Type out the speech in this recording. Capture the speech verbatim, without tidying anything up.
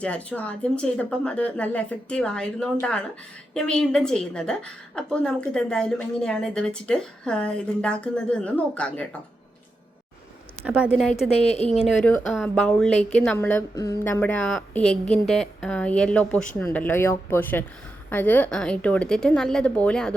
വിചാരിച്ചു. ആദ്യം ചെയ്തപ്പം അത് നല്ല എഫക്റ്റീവ് ആയിരുന്നുകൊണ്ടാണ് ഞാൻ വീണ്ടും ചെയ്യുന്നത്. അപ്പോൾ നമുക്കിതെന്തായാലും എങ്ങനെയാണ് ഇത് വെച്ചിട്ട് ഇതുണ്ടാക്കുന്നത് എന്ന് നോക്കാം കേട്ടോ. അപ്പോൾ അതിനായിട്ട് ദേ ഇങ്ങനെ ഒരു ബൗളിലേക്ക് നമ്മൾ നമ്മുടെ ആ എഗ്ഗിന്റെ യെല്ലോ പോർഷൻ ഉണ്ടല്ലോ, യോക്ക് പോർഷൻ, അത് ഇട്ട് കൊടുത്തിട്ട് നല്ലതുപോലെ അത്.